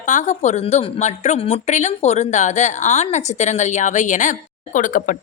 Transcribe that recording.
சிறப்பாக பொருந்தும் மற்றும் முற்றிலும் பொருந்தாத ஆண் நட்சத்திரங்கள் யாவை என கொடுக்கப்பட்டு.